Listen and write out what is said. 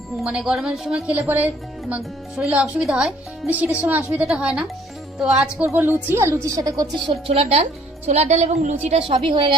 মানে গরমের সময় খেলে পরে শরীরে অসুবিধা হয়, কিন্তু শীতের সময় অসুবিধাটা হয় না। তো আজ করবো লুচি, আর লুচির সাথে করছি ছোলার ডাল। ছোলার ডাল এবং লুচিটা সবই হয়ে গেছে।